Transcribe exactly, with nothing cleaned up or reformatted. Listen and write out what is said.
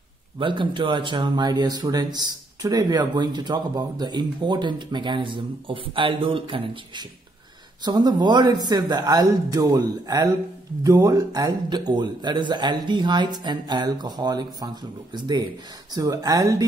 Welcome to our channel, my dear students. Today we are going to talk about the important mechanism of aldol condensation. So from the word itself, the aldol, aldol, aldol, that is the aldehydes and alcoholic functional group is there. So aldehyde.